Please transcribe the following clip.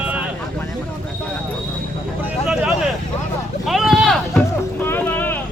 அப்படி என்றால் யாரு? மாலா! மாலா!